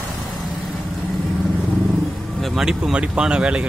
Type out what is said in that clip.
இந்த மடிப்பான வேலைகள்.